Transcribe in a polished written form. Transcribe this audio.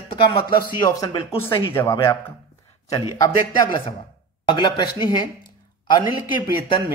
का मतलब C option बिल्कुल सही जवाब है आपका। चलिए अब देखते हैं अगला सवाल। अगला प्रश्न है, अनिल के वेतन।